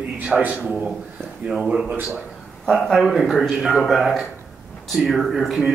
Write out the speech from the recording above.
Each high school, you know, what it looks like. I would encourage you to go back to your community.